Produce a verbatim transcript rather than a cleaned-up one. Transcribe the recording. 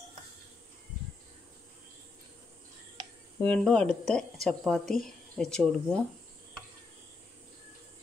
വീണ്ടും അടുത്ത ചപ്പാത്തി വെച്ച് കൊടുക്കുക.